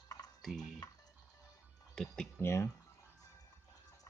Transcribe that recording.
Di detiknya.